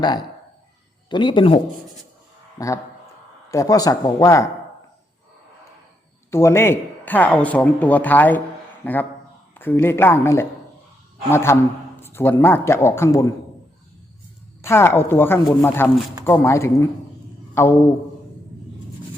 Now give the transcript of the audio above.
ได้ ตัวนี้เป็น6นะครับ แต่พ่อศักดิ์บอกว่า ตัวเลขถ้าเอาสองตัวท้ายนะครับ คือเลขล่างนั่นแหละ มาทำส่วนมากจะออกข้างบน ถ้าเอาตัวข้างบนมาทำก็หมายถึงเอา